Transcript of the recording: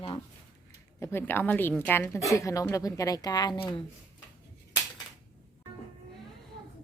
น้อง แล้วเพิ่นก็เอามาหลินกันเพิ่นซื้อขนมแล้วเพิ่นก็ได้กาอันหนึ่ง.